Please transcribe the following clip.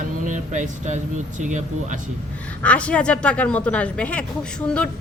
মনের প্রাইসটা আসবে হচ্ছে গিয়ে আপু 80। 80,000 টাকার মতন আসবে। হ্যাঁ, খুব সুন্দর।